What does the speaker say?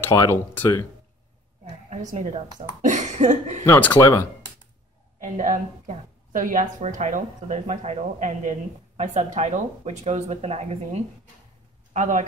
Title too. Yeah, I just made it up, so. No, it's clever. And yeah, so you asked for a title, so there's my title, and then my subtitle, which goes with the magazine. Although I